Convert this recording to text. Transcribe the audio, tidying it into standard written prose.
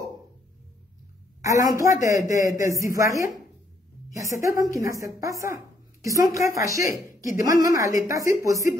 À l'endroit des Ivoiriens, il y a certaines femmes qui n'acceptent pas ça, qui sont très fâchées, qui demandent même à l'État, si possible,